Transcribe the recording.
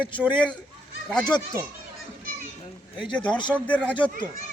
চোরের রাজত্ব, এই যে ধর্ষকদের রাজত্ব।